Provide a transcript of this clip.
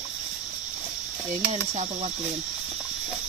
Eña ఇలా చేపలు పడుతుంది కానీ.